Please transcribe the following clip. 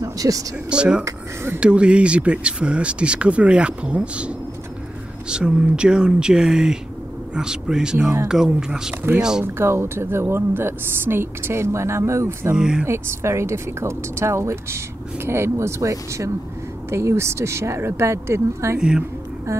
Not just a fluke. So do the easy bits first. Discovery apples, some Joan J raspberries and old gold raspberries. The old gold are the one that sneaked in when I moved them. Yeah. It's very difficult to tell which cane was which, and they used to share a bed, didn't they? Yeah.